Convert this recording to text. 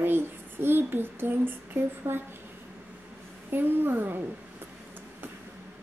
She begins to fly and run.